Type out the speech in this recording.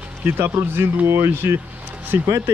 Que está produzindo hoje 50.